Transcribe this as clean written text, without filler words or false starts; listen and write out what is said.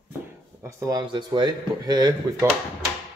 That's the lounge this way, but here we've got